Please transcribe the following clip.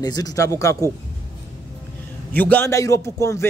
Ne zitutabukako. Uganda Europe Convention.